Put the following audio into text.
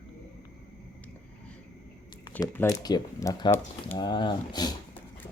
เก็บไล่เก็บนะครับ